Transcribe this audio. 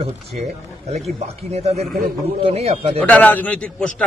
হচ্ছে, তাহলে কি বাকি নেতাদের কোনো গুরুত্ব নেই আপনাদের? ওটা রাজনৈতিক পোস্টার।